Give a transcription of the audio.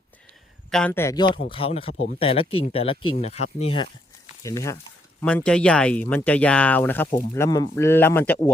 การแตกยอดของเขานะครับผมแต่ละกิ่งแต่ละกิ่งนะครับนี่ฮะเห็นไหมฮะมันจะใหญ่มันจะยาวนะครับผมแล้วมันจะอวบ